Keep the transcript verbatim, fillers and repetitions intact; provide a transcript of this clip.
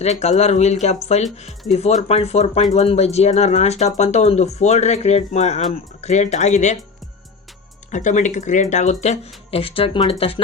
Colour wheel cap file V four point four point one by G N R non stop ಅಂತ ಒಂದು ಫೋಲ್ಡ್ರೆ create ಮಾ create ಆಗಿದೆ. Automatic create ಆಗುತ್ತೆ extract ಮಾಡಿದ ತಕ್ಷಣ.